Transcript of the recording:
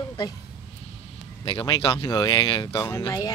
Này có mấy con người hay con. Mày.